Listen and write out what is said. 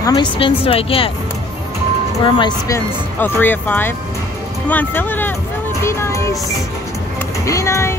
How many spins do I get? Where are my spins? Oh, 3 of 5. Come on, fill it up. Fill it. Be nice. Be nice.